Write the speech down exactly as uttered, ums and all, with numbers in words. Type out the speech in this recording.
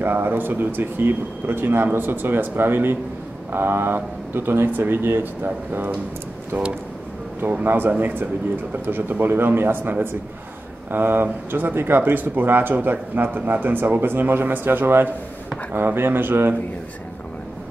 A rozhodujúcich chýb proti nám rozhodcovia spravili a kto to nechce vidieť, tak to, to naozaj nechce vidieť, pretože to boli veľmi jasné veci. Čo sa týka prístupu hráčov, tak na, na ten sa vôbec nemôžeme sťažovať. Vieme, že